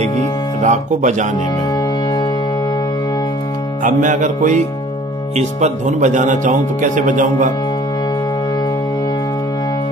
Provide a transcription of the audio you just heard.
राग को बजाने में। अब मैं अगर कोई इस पर धुन बजाना चाहूं तो कैसे बजाऊंगा?